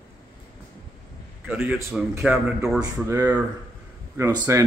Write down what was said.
Got to get some cabinet doors for there. We're gonna sand